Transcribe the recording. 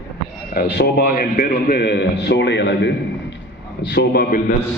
Sofa, என் பேர் வந்து சோலை அழகு, சோபா பில்டர்ஸ்.